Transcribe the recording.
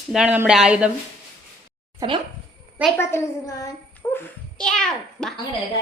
ഇതാണ് നമ്മുടെ ആയുധം. സമയം.